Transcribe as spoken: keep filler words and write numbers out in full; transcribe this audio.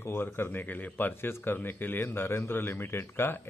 Over करने के लिए, परचेज करने के लिए नरेंद्र लिमिटेड का।